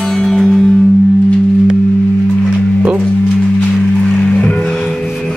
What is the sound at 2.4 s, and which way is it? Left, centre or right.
Music, right.